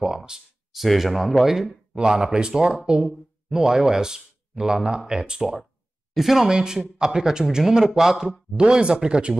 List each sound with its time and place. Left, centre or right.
0.0 s a sound: centre
0.8 s speech: centre
2.0 s speech: centre